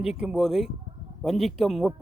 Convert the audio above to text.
வஞ்சிக்கும் போது வஞ்சிக்க.